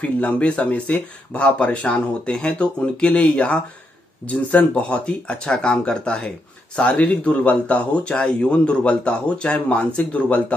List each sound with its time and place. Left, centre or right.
0.0 s speech: left
6.8 s speech: left